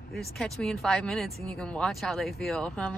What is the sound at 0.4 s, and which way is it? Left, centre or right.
A woman's voice, centre.